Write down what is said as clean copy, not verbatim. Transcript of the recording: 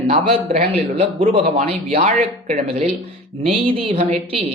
நவ கிரகங்களில் உள்ள குரு பகவானை வியாழக்கிழமைகளில் நெய் தீபமேற்றி